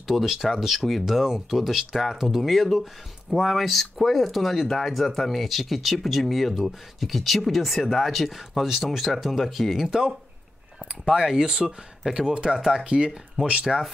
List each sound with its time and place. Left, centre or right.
0.0 s speech: centre
2.4 s speech: centre
9.8 s speech: right
11.1 s speech: centre
12.2 s speech: right
12.5 s speech: centre
12.8 s speech: right
13.7 s speech: centre